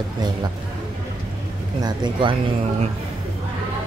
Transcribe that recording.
Nila. Natin kung ano yung